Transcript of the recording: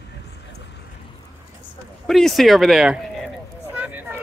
What do you see over there?